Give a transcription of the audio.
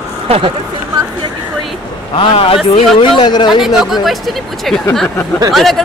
अगर film mafia की कोई हाँ, आज वही लग रहा है, वही लग रहा है। कोई क्वेश्चन ही पूछेगा, हाँ? और अगर।